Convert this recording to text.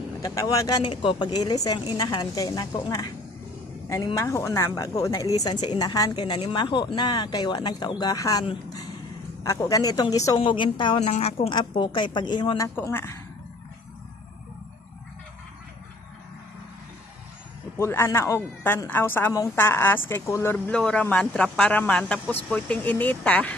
Nakatawa gani ko pag ilis ang inahan kay nako nga nanimaho na bago na ilisan sa inahan kay nanimaho na kay wa nagkaugahan. Ako ganitong gisungog in taon ng akong apo kay pag-ingon ako nga ipulaan na og tan-aw sa among taas kay color blue raman, trapa raman, tapos puiting inita.